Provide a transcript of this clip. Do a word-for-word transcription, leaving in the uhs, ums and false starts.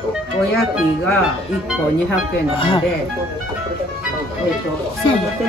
おやきがいっこにひゃくえんなので、えっと、